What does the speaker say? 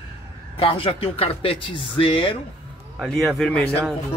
O carro já tem um carpete zero. Ali avermelhado.